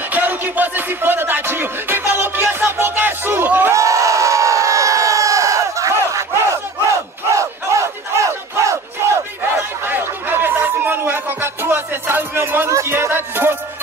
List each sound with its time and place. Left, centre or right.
0.1 s music: right
3.7 s crowd: right
9.8 s music: right
12.6 s music: right